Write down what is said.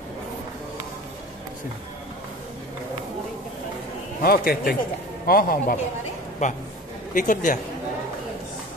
Sini. Oke, thank you. Oh, bah. Bah. Ikut dia.